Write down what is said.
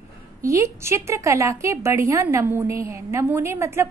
ये चित्रकला के बढ़िया नमूने हैं। नमूने मतलब।